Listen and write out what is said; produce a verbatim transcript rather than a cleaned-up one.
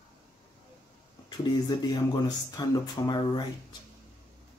Today is the day I'm gonna stand up for my right.